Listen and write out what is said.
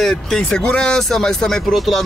Tem segurança, mas também por outro lado